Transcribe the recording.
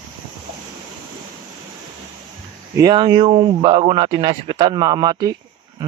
Yan yung bago natin naispitan, mga kamatik.